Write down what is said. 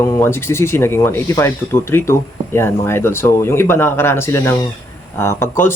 160cc naging 185 to 232. Yan mga idol. So yung iba nakakaranas sila ng pag cold.